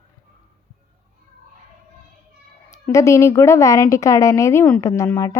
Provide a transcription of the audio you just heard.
ఇంకా దీనికి కూడా వారంటీ కార్డ్ అనేది ఉంటుందన్నమాట.